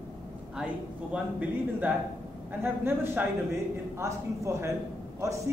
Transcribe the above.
I, for one, believe in that and have never shied away in asking for help or